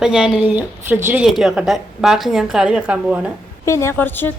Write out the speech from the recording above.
അപ്പം ഞാനിനി ഫ്രിഡ്ജിൽ കയറ്റി വെക്കട്ടെ. ബാക്കി ഞാൻ കറി വെക്കാൻ പോവാണ്. പിന്നെ കുറച്ച്